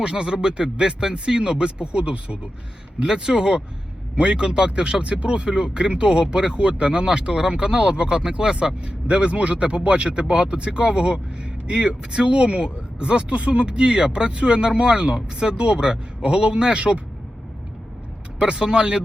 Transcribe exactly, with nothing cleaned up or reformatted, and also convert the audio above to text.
Можна зробити дистанційно, без походу в суду. Для цього мої контакти в шапці профілю. Крім того, переходьте на наш телеграм-канал "Адвокат Неклеса", де ви зможете побачити багато цікавого. І в цілому застосунок Дія працює нормально, все добре. Головне, щоб персональні.